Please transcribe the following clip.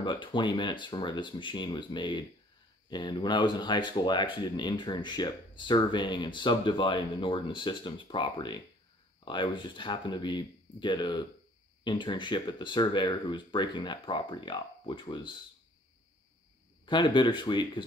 About 20 minutes from where this machine was made. And when I was in high school, I actually did an internship surveying and subdividing the Norden Systems property. I was just happened to get a internship at the surveyor who was breaking that property up, which was kind of bittersweet because